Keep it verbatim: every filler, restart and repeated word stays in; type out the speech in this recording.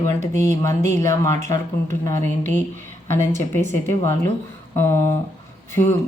వంటిది మంది ఇలా మాట్లాడుకుంటున్నారేంటి అని చెప్పేసి అయితే వాళ్ళు ఫ్యూ.